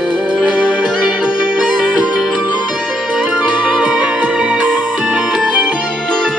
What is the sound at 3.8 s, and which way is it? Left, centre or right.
Music, right.